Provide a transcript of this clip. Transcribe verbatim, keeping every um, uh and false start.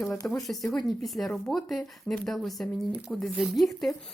Тому що сьогодні після роботи не вдалося мені нікуди забігти.